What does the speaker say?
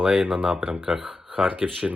Але й на напрямках Харківщина.